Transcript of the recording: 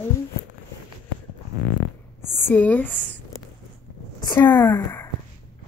Sister.